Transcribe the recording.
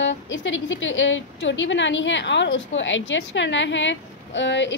इस तरीके से चोटी बनानी है और उसको एडजस्ट करना है।